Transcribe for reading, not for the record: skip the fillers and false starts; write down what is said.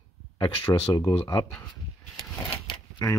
extra so it goes up. And you